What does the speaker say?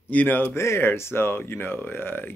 there. So, you know,